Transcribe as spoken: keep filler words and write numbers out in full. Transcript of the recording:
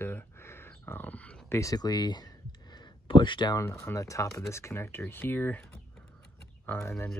To um, basically push down on the top of this connector here, uh, and then